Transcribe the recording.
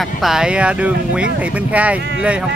Tại đường Nguyễn Thị Minh Khai, Lê Hồng.